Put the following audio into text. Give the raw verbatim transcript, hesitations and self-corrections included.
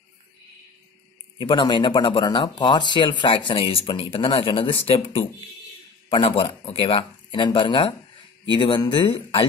இப்போ நம்ம என்ன பண்ண போகிறோம்னா பார்ஷியல் ஃப்ராக்ஷனை யூஸ் பண்ணி, இப்போ தான் நான் சொன்னது ஸ்டெப் டூ பண்ண போகிறேன். ஓகேவா? என்னன்னு பாருங்க, இது வந்து.